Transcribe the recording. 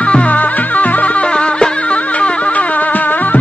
(no speech)